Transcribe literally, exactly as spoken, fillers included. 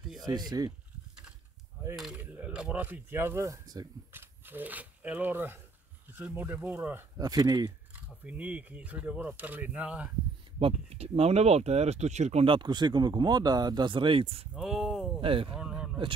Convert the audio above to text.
Sì, sì. Hai lavorato in chiesa. Sì. E, e allora sono devora a finire. A finire, che sono devora per l'inà. Ma, ma una volta eri tu circondato così come come da, da sreits? No, eh, no, no, no.